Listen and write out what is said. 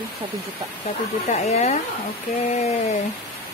1 juta. 1 juta ya. Oke.